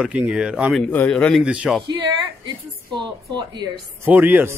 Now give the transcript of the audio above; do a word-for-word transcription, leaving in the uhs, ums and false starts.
Working here, I mean, uh, running this shop? Here it is for four years. Four years.